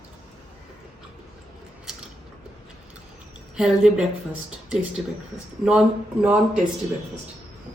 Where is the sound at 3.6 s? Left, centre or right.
Centre.